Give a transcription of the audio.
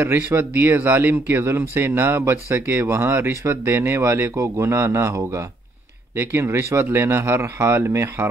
रिश्वत दिए ज़ालिम के जुल्म से ना बच सके वहाँ रिश्वत देने वाले को गुनाह ना होगा, लेकिन रिश्वत लेना हर हाल में।